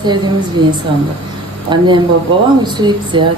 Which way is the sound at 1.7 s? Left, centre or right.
Centre.